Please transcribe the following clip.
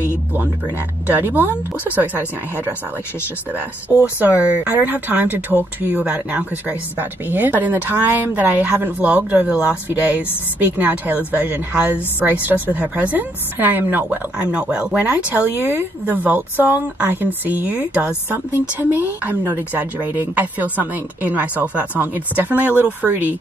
Blonde brunette. Dirty blonde? Also so excited to see my hairdresser. Like, she's just the best. Also, I don't have time to talk to you about it now because Grace is about to be here. But in the time that I haven't vlogged over the last few days, Speak Now Taylor's version has graced us with her presence, and I am not well. I'm not well. When I tell you the Vault song, I Can See You, does something to me, I'm not exaggerating. I feel something in my soul for that song. It's definitely a little fruity.